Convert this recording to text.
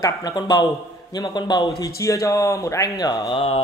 Cặp là con bầu, nhưng mà con bầu thì chia cho một anh ở.